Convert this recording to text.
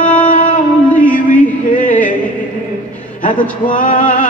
Proudly we hailed at the twilight.